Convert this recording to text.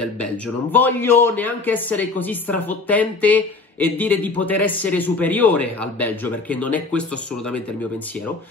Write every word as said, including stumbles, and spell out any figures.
Del Belgio. Non voglio neanche essere così strafottente e dire di poter essere superiore al Belgio, perché non è questo assolutamente il mio pensiero.